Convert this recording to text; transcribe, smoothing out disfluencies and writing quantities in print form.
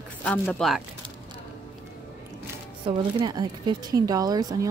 The black. So we're looking at like $15, and you